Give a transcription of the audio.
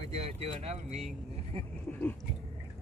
Chưa nói miên.